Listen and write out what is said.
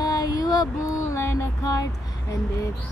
You a bull and a cart. And if